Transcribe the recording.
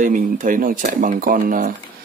Đây mình thấy nó chạy bằng con.